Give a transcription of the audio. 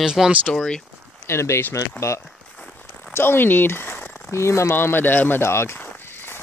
There's one story and a basement, but it's all we need. Me, my mom, my dad, my dog.